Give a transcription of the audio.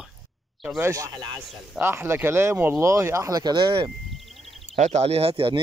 يا باشا. صباح العسل. أحلى كلام والله، أحلى كلام. هات عليه، هات يا.